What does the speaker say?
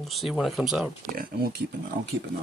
We'll see when it comes out. Yeah, and I'll keep an eye.